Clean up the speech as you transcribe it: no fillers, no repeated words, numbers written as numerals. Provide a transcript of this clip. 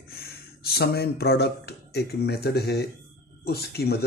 Sum and product एक method है, उसकी मदद।